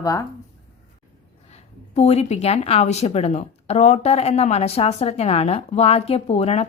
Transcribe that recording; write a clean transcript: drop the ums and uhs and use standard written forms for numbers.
അവ പൂരിപ്പിക്കാൻ ആവശ്യപ്പെടുന്നു. റോട്ടർ എന്ന മനഃശാസ്ത്രജ്ഞനാണ് വാക്യപൂരണ.